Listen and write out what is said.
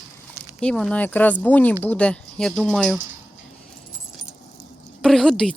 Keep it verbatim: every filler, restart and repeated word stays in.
І вона якраз Боні буде, я думаю, пригодиться.